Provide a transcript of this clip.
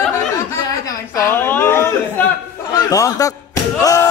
2 ទឹក។